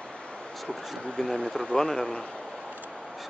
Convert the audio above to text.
Сколько здесь глубина? Метра два, наверное.